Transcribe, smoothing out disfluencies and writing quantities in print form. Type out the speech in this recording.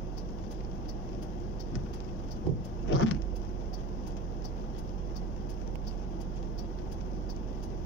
(no speech)